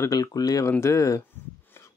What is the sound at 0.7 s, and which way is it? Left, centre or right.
Speech, left.